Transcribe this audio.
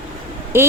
এই।